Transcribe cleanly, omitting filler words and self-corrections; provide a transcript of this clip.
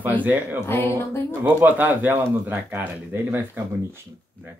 Fazer, eu vou botar a vela no Dracar ali, daí ele vai ficar bonitinho.